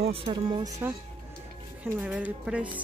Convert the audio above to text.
Hermosa, hermosa. Déjenme ver el precio.